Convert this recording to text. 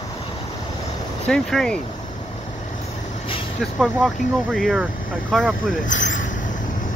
Same train. Just by walking over here, I caught up with it.